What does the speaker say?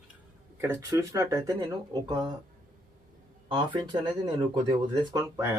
ఇక్కడ చూసినట్టయితే నేను ఒక హాఫ్ ఇంచ్ అనేది నేను కొద్దిగా వదిలేసుకొని.